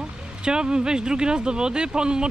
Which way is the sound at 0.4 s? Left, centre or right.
Right.